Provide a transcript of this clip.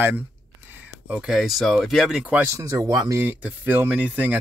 Okay, so if you have any questions or want me to film anything,